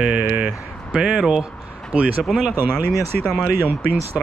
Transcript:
Pero pudiese ponerle hasta una lineacita amarilla, un pinstripe.